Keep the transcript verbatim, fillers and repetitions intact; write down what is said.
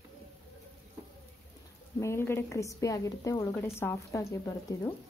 ಮೇಲ್ಗಡೆ ಕ್ರಿಸ್ಪಿ ಆಗಿರುತ್ತೆ, ಒಳಗಡೆ ಸಾಫ್ಟಾಗಿ ಬರುತ್ತಿದ್ದು.